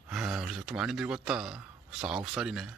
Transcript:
아, 우리 적도 많이 늙었다. 벌써 9살이네.